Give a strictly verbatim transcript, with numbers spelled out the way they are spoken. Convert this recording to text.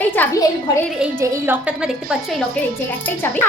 এই চাবি, এই ঘরের এই যে এই লকটা তোমরা দেখতে পাচ্ছ, এই লকের এই যে একটাই চাবি।